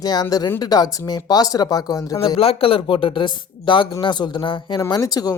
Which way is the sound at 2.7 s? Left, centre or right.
Left.